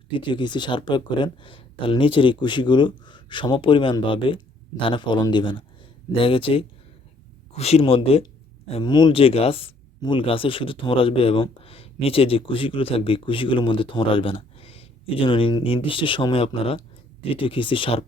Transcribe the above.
তৃতীয় কিস্তি সার প্রয়োগ করেন, তাহলে নিচের এই কুশিগুলো সমপরিমাণভাবে ধানে ফলন দেবে না। দেখা গেছে কুশির মধ্যে মূল যে গাছ, মূল গাছে শুধু থোঁড় আসবে এবং নিচে যে কুশিগুলো থাকবে কুশিগুলোর মধ্যে থোঁড় আসবে না। এই জন্য নির্দিষ্ট সময়ে আপনারা তৃতীয় কিস্তির সার।